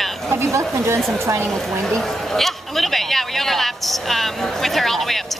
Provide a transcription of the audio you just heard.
Have you both been doing some training with Wendy? Yeah, a little bit. Yeah, we overlapped with her all the way up to